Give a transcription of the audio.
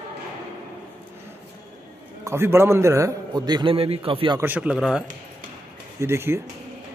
काफ़ी बड़ा मंदिर है और देखने में भी काफ़ी आकर्षक लग रहा है। ये देखिए।